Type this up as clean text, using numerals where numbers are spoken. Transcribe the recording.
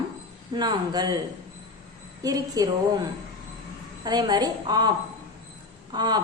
நாங்கள், இருக்கிறோம். அதே மாதிரி ஆப். ஆப்.